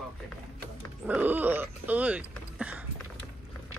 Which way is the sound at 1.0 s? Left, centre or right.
Centre.